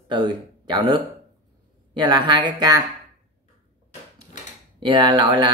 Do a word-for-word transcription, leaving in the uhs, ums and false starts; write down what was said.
Từ chậu nước. Như là hai cái ca. Như là loại là.